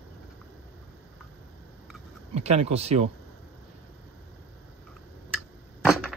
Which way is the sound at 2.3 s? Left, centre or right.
Right.